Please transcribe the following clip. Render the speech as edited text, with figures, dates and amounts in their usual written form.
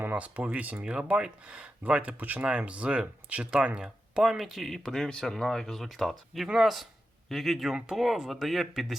У нас по 8 ГБ. Давайте починаємо з читання пам'яті і подивимося на результат. І в нас Iridium Pro видає 50.